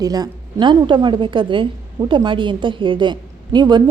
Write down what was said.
ಇಲ್ಲ. ನಾನು ಊಟ ಮಾಡಬೇಕಾದ್ರೆ ಊಟ ಮಾಡಿ ಅಂತ ಹೇಳಿದೆ. ನೀವು ಬಂದ.